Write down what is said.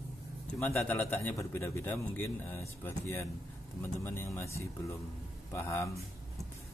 Cuman tata letaknya berbeda-beda, mungkin sebagian teman-teman yang masih belum paham.